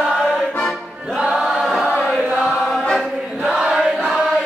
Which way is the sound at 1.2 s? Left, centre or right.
Centre.